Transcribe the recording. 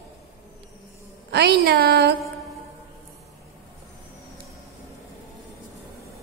ऐनक.